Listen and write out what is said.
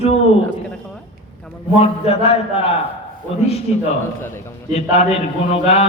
মর্যাদায় তারা অধিষ্ঠিত যে তাদের গুণগান।